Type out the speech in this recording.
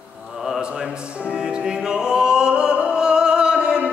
As I'm sitting all alone in